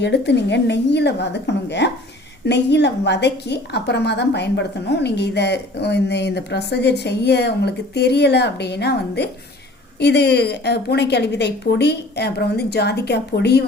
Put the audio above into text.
எடுத்து நீங்கள் நெய்யில் வதக்கணுங்க. நெய்யில் வதக்கி அப்புறமா தான் பயன்படுத்தணும். நீங்கள் இதை இந்த ப்ரொசீஜர் செய்ய உங்களுக்கு தெரியலை அப்படின்னா வந்து இது பூனைக்காளி விதை பொடி, அப்புறம் வந்து ஜாதிக்காய் பொடி.